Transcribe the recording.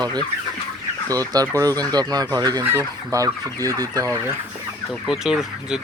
হবে। তো তারপরেও কিন্তু আপনার ঘরে কিন্তু বাল্ব দিয়ে দিতে হবে। তো প্রচুর যদি।